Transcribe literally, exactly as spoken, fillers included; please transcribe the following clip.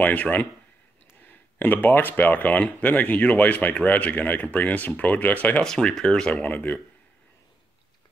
Lines run and the box back on, then I can utilize my garage again. I can bring in some projects. I have some repairs I want to do.